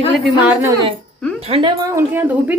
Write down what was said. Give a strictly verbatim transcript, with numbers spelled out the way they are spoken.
बीमार ना हो जाए। ठंड है वहाँ, उनके यहाँ धूप भी।